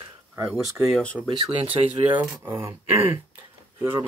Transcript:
Alright, what's good, y'all? So basically in today's video, here's what